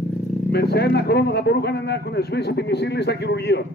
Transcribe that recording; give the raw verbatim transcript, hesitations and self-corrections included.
Με σε ένα χρόνο θα μπορούσαν να έχουν σβήσει τη μισή λίστα χειρουργείων.